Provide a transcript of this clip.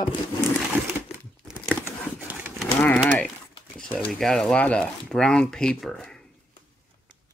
All right, so we got a lot of brown paper.